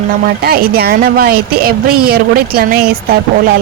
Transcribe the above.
అన్నమాట. ఇది ఆనవాయితీ. ఎవ్రీ ఇయర్ కూడా ఇట్లానే వేస్తారు పొలాలు.